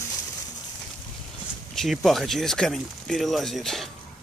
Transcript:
Черепаха через камень перелазит.